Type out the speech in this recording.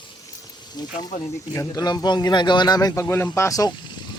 May tampan, hindi Ganito lang po ang ginagawa namin pag walang pasok.